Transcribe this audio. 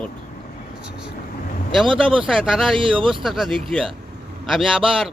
এমত অবস্থায় তারার এই অবস্থাটা দেখিয়া আমি আবার।